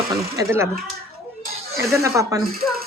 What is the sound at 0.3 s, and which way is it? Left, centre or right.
A woman's voice, centre.